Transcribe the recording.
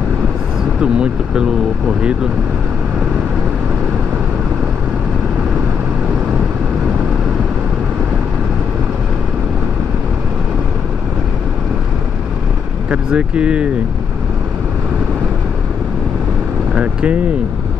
Sinto muito pelo ocorrido. Quer dizer que quem